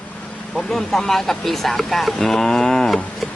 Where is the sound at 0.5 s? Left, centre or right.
Centre.